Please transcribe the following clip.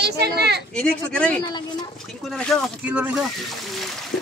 Isa na. Inik sa giray. 5 na lang siya, 1 kilo na siya.